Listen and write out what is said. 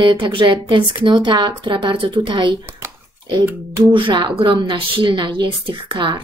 Także tęsknota, która bardzo tutaj duża, ogromna, silna jest tych kart.